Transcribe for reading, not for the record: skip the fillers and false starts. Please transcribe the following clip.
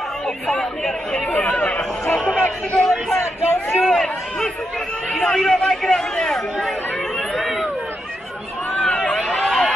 Oh, come on, you gotta be kidding me. Don't go back to the Gorilla Clan. Don't do it. You know you don't like it over there.